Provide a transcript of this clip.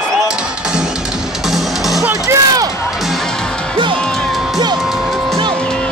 Fuck yeah! Yeah! Yeah! Yeah!